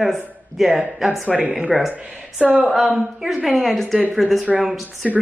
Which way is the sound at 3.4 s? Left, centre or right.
Centre.